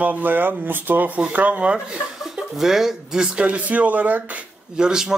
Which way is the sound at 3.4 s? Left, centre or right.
Right.